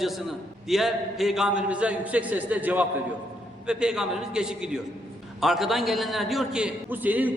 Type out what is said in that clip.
Diye Peygamberimize yüksek sesle cevap veriyor. Ve Peygamberimiz geçip gidiyor. Arkadan gelenler diyor ki bu senin